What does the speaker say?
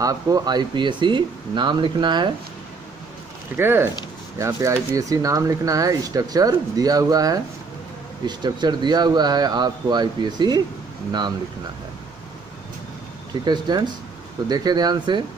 आपको IUPAC नाम लिखना है, ठीक है। यहाँ पे IUPAC नाम लिखना है, स्ट्रक्चर दिया हुआ है, स्ट्रक्चर दिया हुआ है, आपको IUPAC नाम लिखना है, ठीक है स्टूडेंट्स। तो देखें ध्यान से।